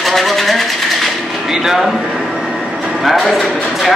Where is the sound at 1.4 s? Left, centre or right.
Centre.